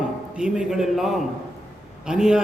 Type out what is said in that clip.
தீமைகளெல்லாம், அநியாய.